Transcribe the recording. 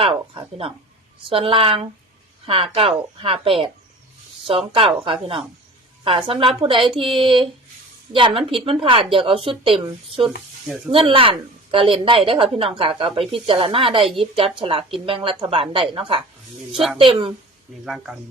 9ค่ะพี่น้อง ส่วนล่าง59 58 29ค่ะพี่น้อง ค่ะสำหรับผู้ใดที่ ย่านมันผิดมันพลาดอยากเอาชุดเต็มชุด เงินล้านก็เล่นได้เด้อค่ะพี่น้องค่ะก็เอาไปพิจารณาได้หยิบจับฉลากกินแบ่งรัฐบาลได้เนาะค่ะ ชุดเต็ม เน้นล่างกัน